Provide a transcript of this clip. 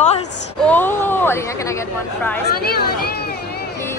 Oh, Alina, can I get one fries?